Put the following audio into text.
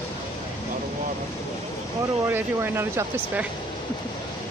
Auto water everywhere, not a drop to spare.